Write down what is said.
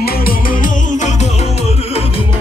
Aman aman oldu dağları duman.